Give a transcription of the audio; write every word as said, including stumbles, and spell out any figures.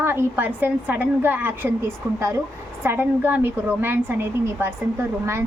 ఈ పర్సన్ సడన్గా యాక్షన్ తీసుకుంటారు. సడన్గా మీకు రొమాన్స్ అనేది, మీ పర్సన్తో రొమాన్స్.